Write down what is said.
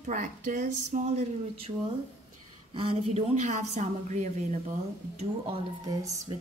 Practice, small little ritual. And if you don't have samagri available, do all of this with